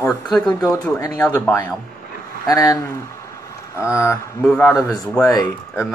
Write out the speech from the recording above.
Or quickly go to any other biome, and then move out of his way, and